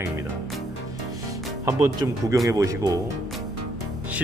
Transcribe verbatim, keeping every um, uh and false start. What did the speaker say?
입니다. 한 번쯤 구경해 보시고.